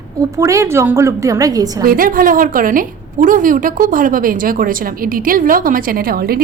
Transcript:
উপরের জঙ্গল অব্দি আমরা গিয়েছিলাম। ওয়েদার ভালো হওয়ার কারণে পুরো ভিউটা খুব ভালোভাবে এনজয় করেছিলাম। এই ডিটেল ব্লগ আমার চ্যানেলে অলরেডি।